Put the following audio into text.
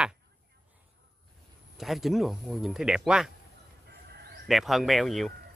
Trái chín rồi, ôi, nhìn thấy đẹp quá. Đẹp hơn beo nhiều.